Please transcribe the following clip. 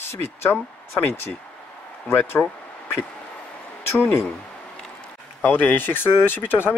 12.3인치 retrofit 튜닝. 아우디 A6 12.3.